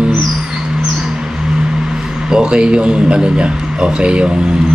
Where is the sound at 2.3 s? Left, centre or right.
Right.